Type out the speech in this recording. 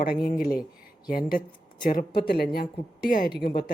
തുടങ്ങിയെങ്കിലേ എന്റെ ചെറുപ്പത്തിൽ ഞാൻ കുട്ടിയായിരിക്കുമ്പോൾ.